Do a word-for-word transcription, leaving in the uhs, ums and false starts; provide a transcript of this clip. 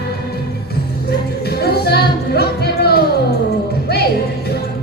Do the rock and roll. Wait.